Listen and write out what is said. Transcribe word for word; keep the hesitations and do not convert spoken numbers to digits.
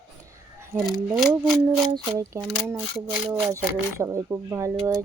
Hello বন্ধুরা, সবাই কেমন আছো বলো? আশা করি সবাই খুব ভালো।